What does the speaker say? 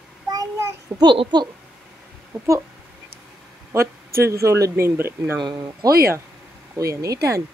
Upo, upo. Upo. Ot susulud me ing brief nang kuya? Kuya Nathan.